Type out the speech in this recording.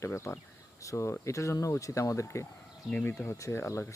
ব্যাপার। সো এটার জন্য উচিত আমাদেরকে নিয়মিত হচ্ছে আল্লাহর কাছে।